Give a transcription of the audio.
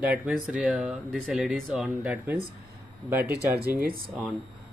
That means this LED is on, that means battery charging is on.